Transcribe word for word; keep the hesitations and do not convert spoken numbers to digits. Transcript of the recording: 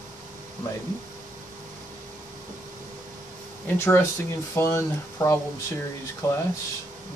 Maybe. Interesting and fun problem series class.